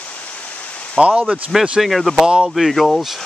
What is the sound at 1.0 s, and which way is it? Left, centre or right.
Speech, centre.